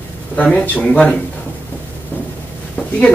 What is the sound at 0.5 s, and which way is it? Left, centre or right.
Speech, centre.